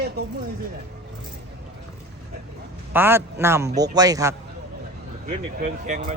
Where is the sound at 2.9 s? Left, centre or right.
Centre.